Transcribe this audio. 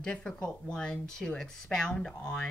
Difficult one to expound on.